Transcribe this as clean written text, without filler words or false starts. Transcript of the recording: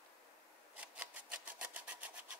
(no speech)